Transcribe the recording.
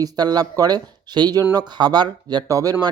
বিস্তার লাভ করে। সেই জন্য খাবার যা টবের মাটি।